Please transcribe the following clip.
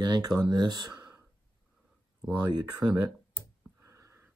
Yank on this while you trim it.